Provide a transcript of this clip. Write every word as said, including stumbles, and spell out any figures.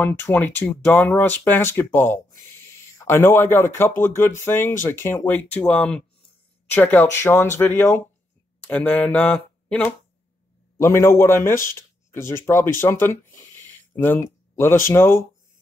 one twenty-two Donruss basketball. I know I got a couple of good things. I can't wait to um check out Sean's video. And then, uh, you know, let me know what I missed, 'cause there's probably something. And then let us know.